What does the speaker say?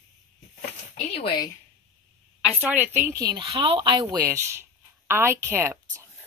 Anyway, I started thinking how I wish I kept